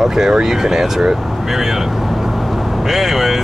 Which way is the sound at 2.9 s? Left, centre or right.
Centre.